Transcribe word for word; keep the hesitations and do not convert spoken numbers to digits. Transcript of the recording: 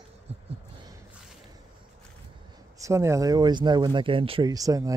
It's funny how they always know when they're getting treats, don't they?